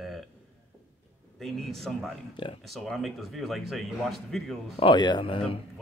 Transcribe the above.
That they need somebody. Yeah. And so when I make those videos, like you say, you watch the videos. Oh yeah, man.